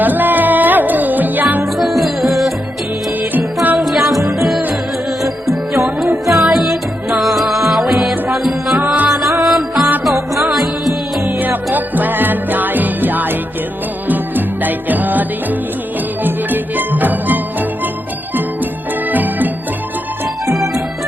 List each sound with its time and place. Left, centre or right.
0.0 s music: right
1.8 s music: centre
3.3 s music: right
3.8 s music: centre
4.2 s music: right
5.2 s music: centre
11.3 s music: right
19.1 s music: right